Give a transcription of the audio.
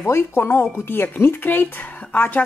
Voi cu o nouă cutie Knit Crate. Aceasta